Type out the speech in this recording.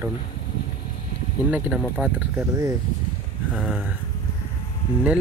அருண். இன்றைக்கி நம்ம பார்த்துட்ருக்கிறது நெல்.